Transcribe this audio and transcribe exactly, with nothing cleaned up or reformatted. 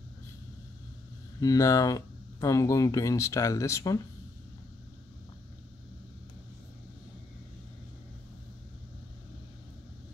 Now I'm going to install this one.